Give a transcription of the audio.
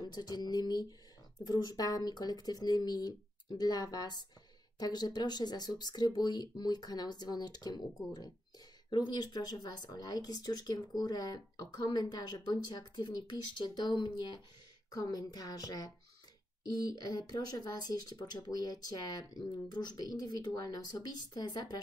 Codziennymi wróżbami kolektywnymi dla Was. Także proszę, zasubskrybuj mój kanał z dzwoneczkiem u góry. Również proszę Was o lajki z kciuczkiem w górę, o komentarze, bądźcie aktywni, piszcie do mnie komentarze. I proszę Was, jeśli potrzebujecie wróżby indywidualne, osobiste, zapraszam.